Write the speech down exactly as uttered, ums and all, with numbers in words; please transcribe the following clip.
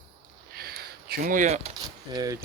Чому я, е,